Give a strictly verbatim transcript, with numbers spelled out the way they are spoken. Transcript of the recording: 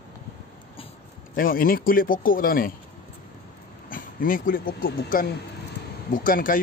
Tengok, ini kulit pokok tau ni. Ini kulit pokok, bukan bukan kayu.